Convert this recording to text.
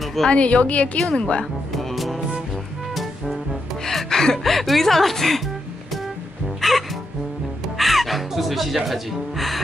아니, 여기에 끼우는 거야. 의사 같아. 자, 수술 시작하지.